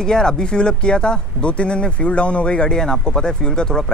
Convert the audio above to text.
यार अभी fuel up किया था, 2-3 दिन में फ्यूल डाउन हो गई गाड़ी, एंड आपको पता है फ्यूल का थोड़ा।